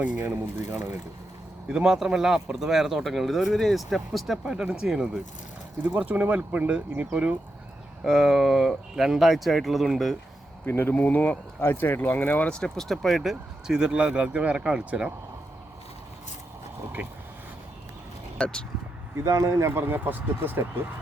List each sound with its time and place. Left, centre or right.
0.2 s speech: right
1.6 s speech: centre
8.0 s speech: centre
10.7 s speech: left; by 13.7 s centre
13.7 s speech: centre
18.3 s speech: centre
19.2 s speech: right
19.8 s speech: right